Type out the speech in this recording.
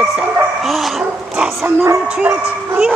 Oh, that's another treat.